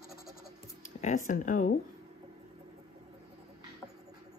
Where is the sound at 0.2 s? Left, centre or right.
Left.